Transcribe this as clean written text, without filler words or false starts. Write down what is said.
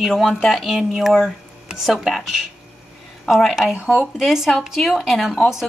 You don't want that in your soap batch. Alright, I hope this helped you, and I'm also